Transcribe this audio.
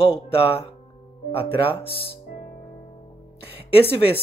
Voltar atrás? Esse